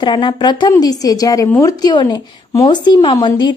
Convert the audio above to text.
પ્રથમ દિવસે જ્યારે મૂર્તિઓને મોસીમા મંદિર.